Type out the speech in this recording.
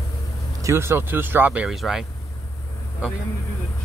Two strawberries, right? I think I'm gonna do the